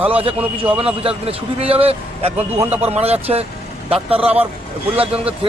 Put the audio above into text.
ভালো আছে, কোনো কিছু হবে না, 2-4 দিনে ছুটি পেয়ে যাবে, 1 ঘন্টা 2 ঘন্টা পর মারা যাচ্ছে। ডাক্তাররা আবার পরিবারজনকে।